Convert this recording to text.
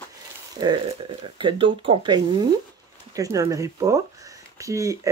Que d'autres compagnies, que je nommerai pas. Puis,